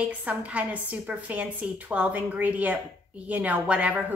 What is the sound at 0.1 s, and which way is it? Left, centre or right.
A woman's voice, centre.